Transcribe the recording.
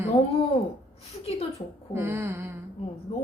너무 후기도 좋고 너무.